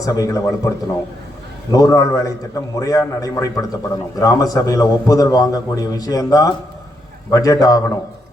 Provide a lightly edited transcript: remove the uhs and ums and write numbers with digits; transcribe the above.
சபைகளை வலுப்படுத்தணும். 100 நாள் வேலை திட்டம் முறையாக நடைமுறைப்படுத்தப்படணும். கிராம சபையில் ஒப்புதல் வாங்கக்கூடிய விஷயந்தான் பட்ஜெட் ஆகணும்.